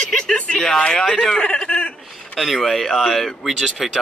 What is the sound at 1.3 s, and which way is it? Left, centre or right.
Speech, left.